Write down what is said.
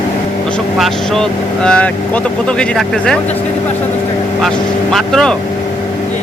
দর্শক 500 কত কত কেজি থাকতেছে? 50 কেজি 510 টাকা। মাত্র?